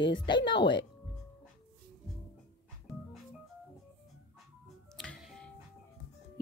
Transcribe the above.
They know it.